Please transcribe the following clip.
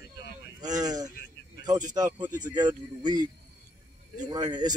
Man, coaching staff put it together through the week. Just went out here and